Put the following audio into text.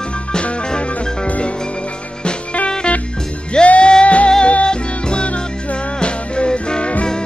Yes, it's winter time, baby.